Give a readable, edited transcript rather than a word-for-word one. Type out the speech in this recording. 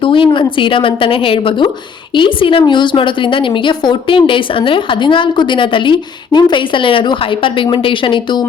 2 in 1 serum ಅಂತಾನೆ ಹೇಳ್ಬೋದು. ಈ ಸೀರಮ್ ಯೂಸ್ ಮಾಡೋದ್ರಿಂದ ನಿಮಗೆ 14 ಡೇಸ್, ಅಂದರೆ 14 ದಿನದಲ್ಲಿ ನಿಮ್ಮ ಫೇಸಲ್ಲಿ ಏನಾದ್ರು ಹೈಪರ್ ಪಿಗ್ಮೆಂಟೇಷನ್ ಇತ್ತು.